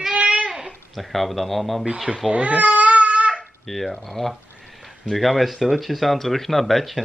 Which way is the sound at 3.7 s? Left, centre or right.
Centre.